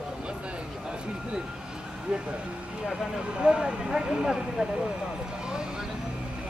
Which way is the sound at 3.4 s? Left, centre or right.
Right.